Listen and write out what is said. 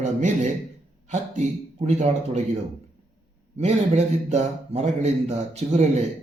ಮೇಲೆ ಹತ್ತಿ ಕುಣಿದಾಡತೊಡಗಿದವು. ಮೇಲೆ ಬೆಳೆದಿದ್ದ ಮರಗಳಿಂದ ಚಿಗುರೆಲೆ.